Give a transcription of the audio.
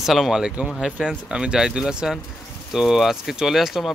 আসসালামু আলাইকুম। Hi friends, আমি জাহিদুল হাসান। তো আজকে চলে আসলাম।